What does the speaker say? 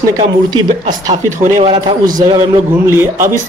का मूर्ति स्थापित होने वाला था उस जगह में हम लोग घूम लिए। अब इस